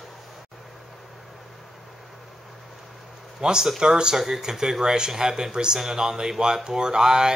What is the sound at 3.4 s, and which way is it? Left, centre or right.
Speech, centre.